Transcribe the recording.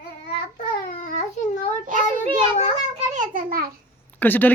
आपण अशी नऊ. कशी.